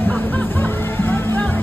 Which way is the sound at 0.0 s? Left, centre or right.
Left.